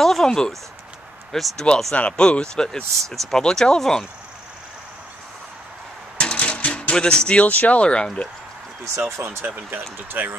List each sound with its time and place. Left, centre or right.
0.0 s a sound: centre
1.3 s speech: centre
2.0 s speech: left
6.1 s a sound: left
7.4 s speech: left
9.1 s speech: right
9.7 s speech: right